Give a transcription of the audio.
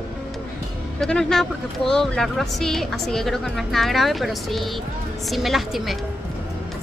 Creo que no es nada porque puedo doblarlo así, así que creo que no es nada grave, pero sí me lastimé.